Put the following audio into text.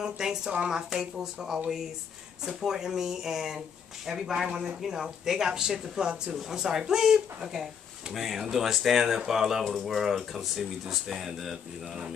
Thanks to all my faithfuls for always supporting me, and everybody wanna, you know, they got shit to plug too. I'm sorry, bleep. Okay. Man, I'm doing stand-up all over the world. Come see me do stand-up, you know what I mean?